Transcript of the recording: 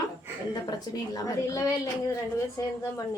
எந்த பிரச்சனையும் இல்லாமல். அது இல்லவே இல்லைங்க. இது ரெண்டு பேரும் சேர்ந்து தான் பண்ணி.